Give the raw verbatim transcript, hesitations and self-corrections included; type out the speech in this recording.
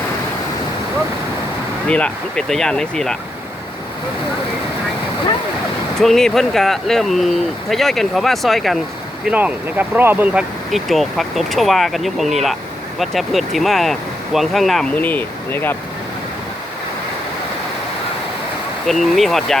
นี่ละมันเป็นตะย่านจังซี่ละ ช่วงนี้เพิ่นก็เริ่มทยอยกันเข้ามาซอยกันพี่น้องนะครับรอเบิ่งผักอีโจกผักตบชวากันอยู่หม่องนี้ละวัชพืชที่มาขวางข้างน้ำมื้อนี้นะครับ เพิ่นมีหอดยา